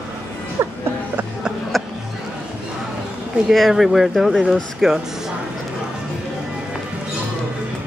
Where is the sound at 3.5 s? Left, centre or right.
Centre.